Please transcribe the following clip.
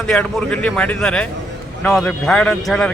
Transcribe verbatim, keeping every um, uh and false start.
ಒಂದು ಎರಡು ಮೂರು ಗಲ್ಲಿ ಮಾಡಿದ್ದಾರೆ. ನಾವು ಅದು ಬ್ಯಾಡ ಅಂತ ಹೇಳಾರ.